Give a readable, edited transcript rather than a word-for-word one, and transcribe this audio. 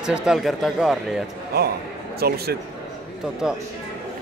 Itse asiassa tällä kertaa guardia. Aa, se on ollut sit.